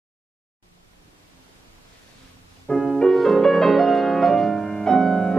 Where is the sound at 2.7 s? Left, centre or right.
Left.